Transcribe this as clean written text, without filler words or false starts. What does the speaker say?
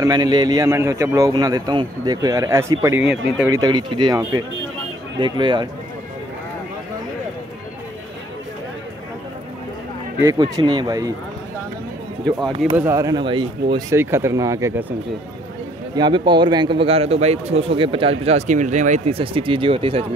मैंने ले लिया, मैंने सोचा ब्लॉग बना देता हूँ। देखो यार ऐसी पड़ी हुई है इतनी तगड़ी तगड़ी चीज़ें यहाँ पे, देख लो यार। ये कुछ नहीं है भाई, जो आगे बाज़ार है ना भाई वो उससे ही ख़तरनाक है कसम से। यहाँ पे पावर बैंक वगैरह तो भाई 100-100 के 50-50 की मिल रहे हैं भाई, इतनी सस्ती चीज़ें होती है सच में।